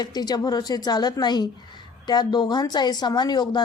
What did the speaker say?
व्यक्तीच्या भरोसे चालत नाही. त्यात दोघांचाही समान योगदान.